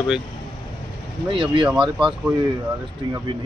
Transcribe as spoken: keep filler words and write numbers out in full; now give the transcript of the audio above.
नहीं, अभी हमारे पास कोई अरेस्टिंग अभी नहीं।